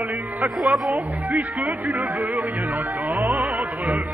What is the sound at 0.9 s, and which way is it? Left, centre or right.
Music, right.